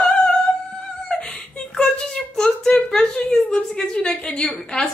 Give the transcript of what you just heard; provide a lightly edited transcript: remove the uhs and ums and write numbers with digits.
He clutches you close to him, brushing his lips against your neck, and you ask